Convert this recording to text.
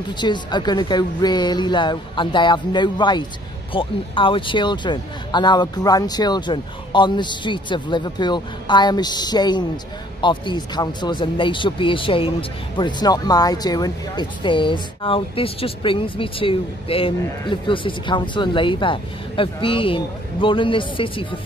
Temperatures are going to go really low, and they have no right putting our children and our grandchildren on the streets of Liverpool. I am ashamed of these councillors and they should be ashamed, but it's not my doing, it's theirs. Now, this just brings me to Liverpool City Council and Labour have been running this city for